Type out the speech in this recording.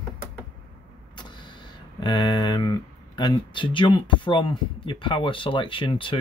And to jump from your power selection to